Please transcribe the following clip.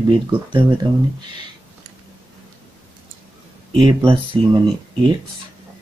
বের করতে হবে, তার মানে এ প্লাস সি মানে এক্স।